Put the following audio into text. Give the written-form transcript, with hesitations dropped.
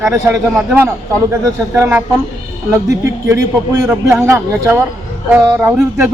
कार्यशाळेच्या माध्यमानं तालुक्यातील शेतकऱ्यांना आपण नगदी पीक केळी, पपई, रब्बी हंगाम याच्यावर राहुरी विद्यापीठ.